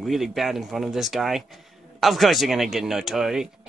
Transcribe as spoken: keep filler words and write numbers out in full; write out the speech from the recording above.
Really bad in front of this guy. Of course you're gonna get notoriety.